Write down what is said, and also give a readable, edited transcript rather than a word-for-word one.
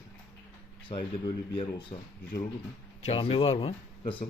Sahilde böyle bir yer olsa güzel olur mu? Cami var mı? Nasıl?